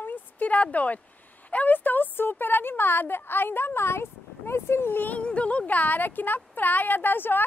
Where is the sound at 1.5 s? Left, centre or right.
Left.